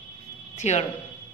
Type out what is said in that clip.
theorem.